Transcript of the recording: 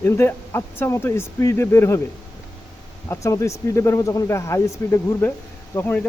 এনতে আচ্ছা মতো স্পিডে বের হবে, আচ্ছা মতো স্পিডে বের হবে। যখন এটা হাই স্পিডে ঘুরবে তখন এটা।